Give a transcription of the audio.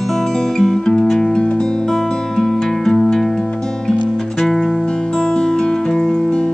(no speech)